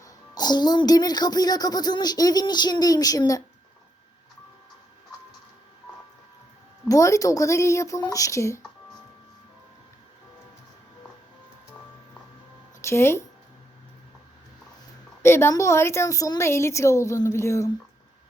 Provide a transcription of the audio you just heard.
Allah'ım, demir kapıyla kapatılmış evin içindeyim şimdi. Bu harita o kadar iyi yapılmış ki. Okey. Ve ben bu haritanın sonunda Elytra olduğunu biliyorum.